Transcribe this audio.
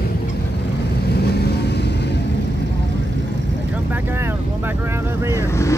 Come back around, going back around over here.